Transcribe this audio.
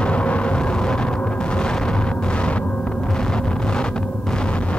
(no speech)